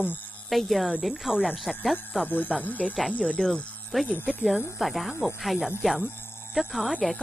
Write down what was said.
Bây giờ đến khâu làm sạch đất và bụi bẩn để trải nhựa đường, với diện tích lớn và đá một hai lởm chởm, rất khó để có.